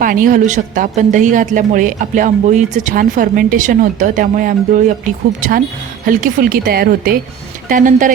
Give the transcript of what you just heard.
पाणी घालू शकता, पण दही घातल्यामुळे आपल्या आंबोळीचं छान फर्मेंटेशन होतं, त्यामुळे आंबोळी आपली खूप छान हलकी फुलकी तयार होते. त्यानंतर.